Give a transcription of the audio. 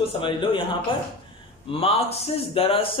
समझ लो, यहां पर मार्क्सिस्ट दरअसल।